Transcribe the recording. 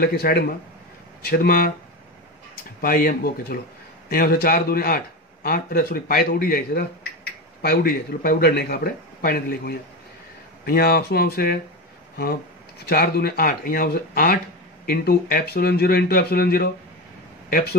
લખી સાઈડમાં, છેદમાં પાઈ એમ. ઓકે, ચલો, અહીંયા આવશે ચાર દૂને આઠ, આઠ, અરે સોરી, પાઈ તો ઉડી જાય છે, પાઈ ઉડી જાય. ચલો, પાઈ ઉડાડી નાખ્યા આપણે, પાઈ નથી લખ્યું અહીંયા. અહીંયા શું આવશે? ચાર દૂને આઠ, અહીંયા આવશે આઠ into epsilon zero into epsilon zero.